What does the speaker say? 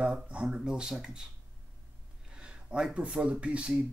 About 100 milliseconds. I prefer the PC.